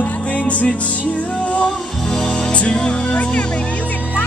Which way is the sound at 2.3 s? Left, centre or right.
Left.